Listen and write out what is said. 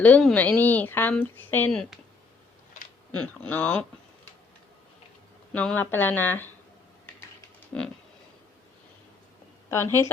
ลึ่งนะไอ้นี่ข้ามเส้น ของน้อง น้องรับไปแล้วนะ ตอนให้